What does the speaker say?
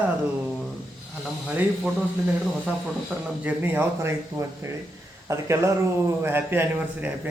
ಅದು ನಮ್ಮ ಹಳೆ ಫೋಟೋಸ್ಲಿಂದ ಹಿಡಿದು ಹೊಸ ಫೋಟೋಸ್ ಥರ ನಮ್ಮ ಜರ್ನಿ ಯಾವ ಥರ ಇತ್ತು ಅಂತೇಳಿ. ಅದಕ್ಕೆಲ್ಲರೂ happy anniversary, happy.